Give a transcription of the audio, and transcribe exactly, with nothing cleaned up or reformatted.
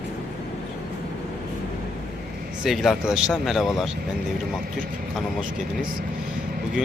Sevgili arkadaşlar merhabalar. Ben Devrim Aktürk. Kanalıma hoş geldiniz. Bugün